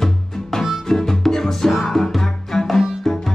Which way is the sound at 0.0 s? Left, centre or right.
Centre.